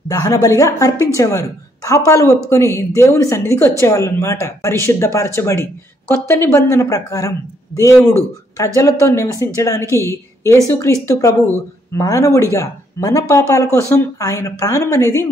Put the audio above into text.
దహన బలిగా అర్పించేవారు. పాపాలు ఒప్పుకొని దేవుని సన్నిధికి వచ్చేవాళ్ళు అన్నమాట, పరిశుద్ధపరచబడి. కొత్త నిబంధన ప్రకారం దేవుడు ప్రజలతో నివసించడానికి యేసుక్రీస్తు ప్రభు మానవుడిగా మన పాపాల కోసం ఆయన ప్రాణం అనేది